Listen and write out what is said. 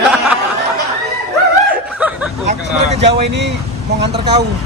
Aku sebenarnya ke Jawa ini mau nganter kau.